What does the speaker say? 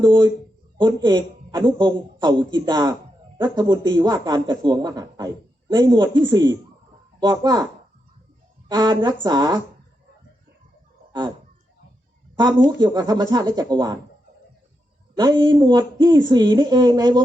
โดยพลเอกอนุพงษ์เผ่าจินดา รัฐมนตรีว่าการกระทรวงมหาดไทย ในหมวดที่ 4 บอกว่าการรักษา ความรู้เกี่ยวกับธรรมชาติและจักรวาล ในหมวดที่ 4 นี่เองในวง